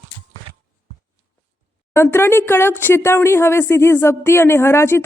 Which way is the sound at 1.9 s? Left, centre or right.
Left.